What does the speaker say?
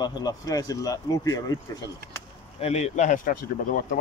Freesillä lukion ykkösellä. Eli lähes 20 vuotta.